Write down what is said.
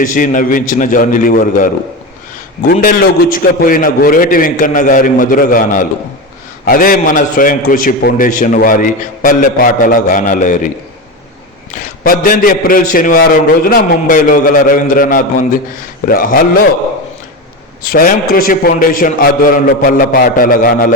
చేసి నవ్వించిన జానీ లీవర్ గారు, గుండెల్లో గుచ్చుకపోయిన గోరటి వెంకన్న గారి మధుర గానాలు, అదే మన స్వయం కృషి ఫౌండేషన్ వారి పల్లె పాటల గానాలహరి. 18 ఏప్రిల్ శనివారం రోజున ముంబైలో గల రవీంద్రనాథ్ మందిర్ హాల్లో స్వయం కృషి ఫౌండేషన్ ఆధ్వర్యంలో పల్లె పాటల గానాల.